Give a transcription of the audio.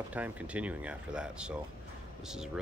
Uptime continuing after that, so this is